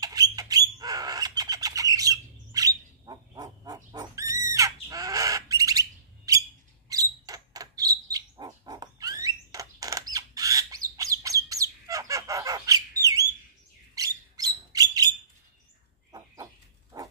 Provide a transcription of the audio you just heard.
(no speech)